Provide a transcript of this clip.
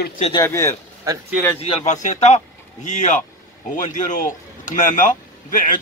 التدابير الاحترازية البسيطة هو نديروا كمامه، نبعدوا.